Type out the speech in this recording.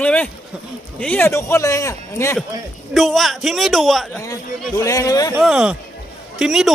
เลยไหมเฮียดูโคตรแรงอ่ะไง ดุอ่ะทีมนี้ดุอ่ะ ดูแรงเลยไหม เออ ทีมนี้ดุ